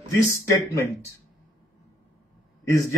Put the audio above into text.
This statement is